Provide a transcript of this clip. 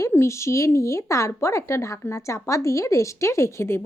মিশিয়ে নিয়ে তারপর একটা ঢাকনা চাপা দিয়ে রেস্টে রেখে দেব।